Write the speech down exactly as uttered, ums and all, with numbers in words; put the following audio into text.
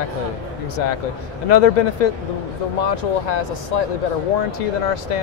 Exactly, exactly. Another benefit, the, the module has a slightly better warranty than our standard.